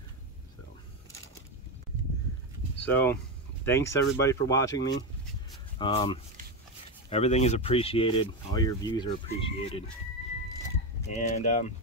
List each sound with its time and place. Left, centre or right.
2.9 s speech: centre
11.1 s speech: left